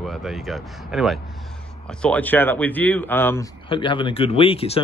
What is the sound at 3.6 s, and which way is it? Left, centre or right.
Speech, left.